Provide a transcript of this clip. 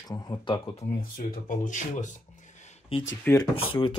Вот так вот у меня все это получилось. И теперь все это